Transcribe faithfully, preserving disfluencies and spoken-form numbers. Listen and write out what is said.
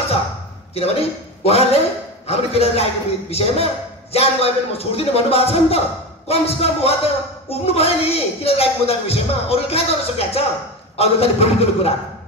किनभने उहाँले हाम्रो किरण राईको विषयमा ज्यान गए पनि म छोड्दिनँ भन्नुभएको छ नि त। कमसेकम उहाँ त उठ्नु भयो नि किरण राईको मुद्दाको विषयमा, अरूले कहाँ गर्न सकेको छ? अरू खालि पोलिटिकल कुरा।